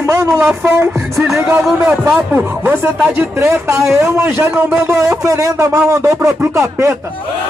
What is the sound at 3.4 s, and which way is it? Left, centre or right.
A man's voice, right.